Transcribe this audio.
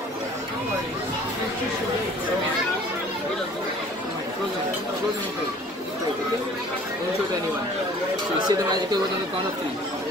Close your eyes. Don't show to anyone. So you say the magical word on the count of three.